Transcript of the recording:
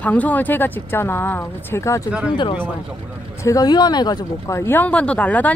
방송을 제가 찍잖아. 제가 좀 힘들어서. 제가 위험해가지고 못 가요. 이 양반도 날라다니.